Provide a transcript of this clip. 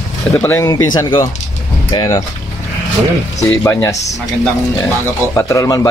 Ito pala yung pinsan ko. Ayan o. Si Banyas. Magandang umaga po. Patrolman.